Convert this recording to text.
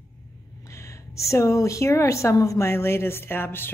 So here are some of my latest abstracts.